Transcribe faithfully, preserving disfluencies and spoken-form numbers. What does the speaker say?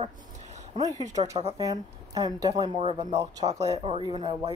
I'm not a huge dark chocolate fan. I'm definitely more of a milk chocolate or even a white.